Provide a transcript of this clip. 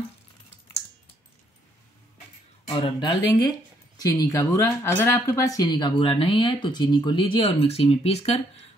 और अब डाल देंगे चीनी का बूरा। अगर आपके पास चीनी का बूरा नहीं है तो चीनी को लीजिए और मिक्सी में पीसकर।